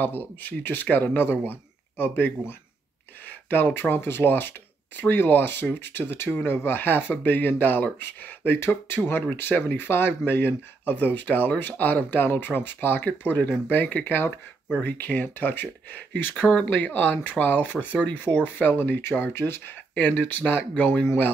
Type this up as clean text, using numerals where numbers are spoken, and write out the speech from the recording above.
Problems. He just got another one, a big one. Donald Trump has lost 3 lawsuits to the tune of $500 million. They took $275 million of those dollars out of Donald Trump's pocket, put it in a bank account where he can't touch it. He's currently on trial for 34 felony charges, and it's not going well.